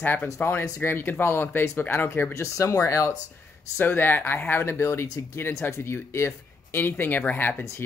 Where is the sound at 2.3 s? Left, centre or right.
Left.